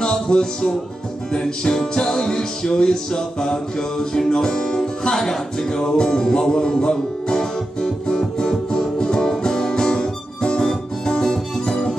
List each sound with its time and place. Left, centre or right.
0.0 s music: centre